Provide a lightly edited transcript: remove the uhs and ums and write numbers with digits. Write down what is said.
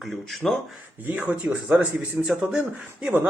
Виключно їй хотілося. Зараз їй 81, і вона.